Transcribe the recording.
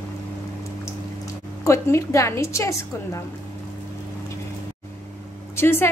కొత్తిమీర గార్నిష్ చేసుకుందాం. చూసారు.